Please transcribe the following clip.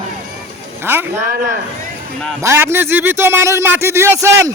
হ্যাঁ ভাই, আপনি জীবিত মানুষ মাটি দিয়েছেন।